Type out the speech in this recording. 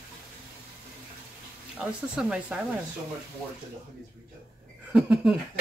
Oh, this is some nice eyeliner. There's so much more to the Huggins Rito.